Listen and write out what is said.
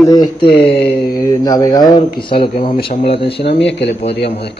De este navegador, quizá lo que más me llamó la atención a mí es que le podríamos descargar.